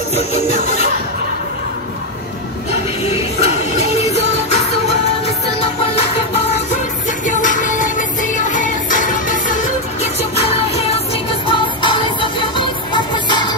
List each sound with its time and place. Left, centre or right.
0.1 s music: left
3.0 s music: left
5.2 s music: left